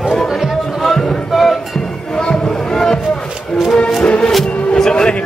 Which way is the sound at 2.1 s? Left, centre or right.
Left.